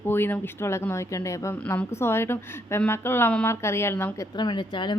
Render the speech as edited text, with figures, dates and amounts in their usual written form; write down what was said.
പോയി നമുക്ക് ഇഷ്ടമുള്ളതൊക്കെ നോക്കിക്കണ്ടേ. അപ്പം നമുക്ക് സ്വാഭാവികമായിട്ടും പെൺമക്കളുള്ള അമ്മമാർക്കറിയാമല്ലോ, നമുക്ക് എത്ര മേടിച്ചാലും.